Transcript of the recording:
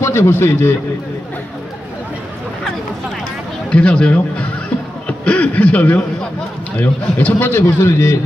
번째 verse 이제 괜찮으세요, 형? 괜찮으세요? 아니요. 네, 첫 번째 verse는 이제.